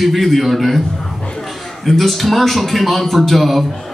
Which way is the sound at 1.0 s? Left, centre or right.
Centre.